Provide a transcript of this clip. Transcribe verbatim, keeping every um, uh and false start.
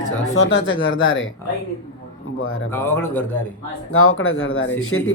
स्वतःचं घरदार आहे. बरं बरं. गावाकडे घरदार आहे. गावाकडे घरदार आहे. शेती.